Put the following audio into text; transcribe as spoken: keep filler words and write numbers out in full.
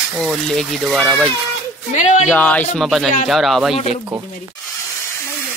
ओ लेगी दोबारा भाई, या इसमें पता नहीं क्या हो रहा भाई, देखो।